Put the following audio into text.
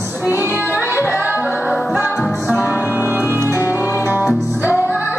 Spirit of a puppeteer.